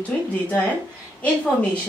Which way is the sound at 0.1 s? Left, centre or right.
Centre.